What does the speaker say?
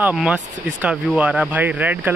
मस्त इसका व्यू आ रहा है भाई। Red colour.